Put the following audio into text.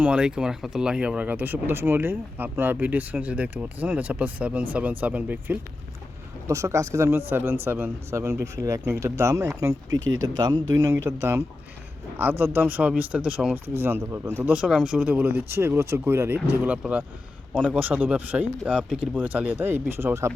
আলাইকুম রহমতুল্লাহি আবরাকাত। সুপ্রিয় দর্শক মণ্ডলী, আপনারা ভিডিও স্ক্রিনে যেটা দেখতে পাচ্ছেন এটা হচ্ছে আপনার 777 ব্রিকফিল্ড। দর্শক, আজকে জানবেন 777 ব্রিকফিল্ডের 1 নং ইটের দাম, 1 নং পিকেট ইটের দাম, 2 নং ইটের দাম, আদার দাম সহ বিস্তারিত সমস্ত কিছু জানতে পারবেন। তো দর্শক, আমি শুরুতে বলে দিচ্ছি, এগুলো হচ্ছে গৈরা ইট, যেগুলো আপনারা অনেক অসাধু ব্যবসায়ী পিকেট বলে চালিয়ে দেয়। এই বিষয়ে সবাই।